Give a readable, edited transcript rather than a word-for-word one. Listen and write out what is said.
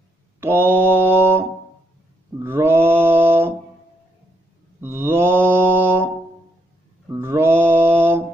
ত, র, র, র।